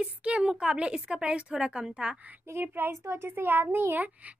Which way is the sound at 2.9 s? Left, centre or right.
Right.